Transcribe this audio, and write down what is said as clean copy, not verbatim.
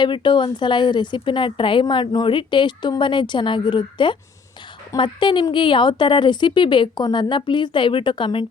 ದಯವಿಟ್ಟು ಒಂದು ಸಲ ಈ ರೆಸಿಪಿನ ಟ್ರೈ ಮಾಡಿ ನೋಡಿ, ಟೇಸ್ಟ್ ತುಂಬಾ ಚೆನ್ನಾಗಿರುತ್ತೆ. ಮತ್ತು ನಿಮಗೆ ಯಾವ ಥರ ರೆಸಿಪಿ ಬೇಕು ಅನ್ನೋದನ್ನ ಪ್ಲೀಸ್ ದಯವಿಟ್ಟು ಕಮೆಂಟ್.